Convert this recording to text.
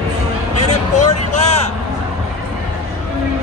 Minute 40 left.